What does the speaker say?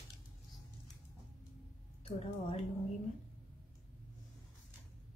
थोड़ा और लूँगी मैं।